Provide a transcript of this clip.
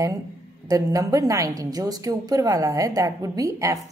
And the number 19 जो उसके ऊपर वाला है, that would be F.